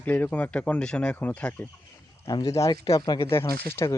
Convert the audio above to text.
এরকম একটা কন্ডিশন এখনও থাকে। আমি যদি আরেকটু আপনাকে দেখানোর চেষ্টা করি।